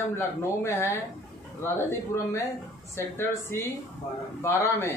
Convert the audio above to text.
हम लखनऊ में हैं, राजाजीपुरम में, सेक्टर C 12 में।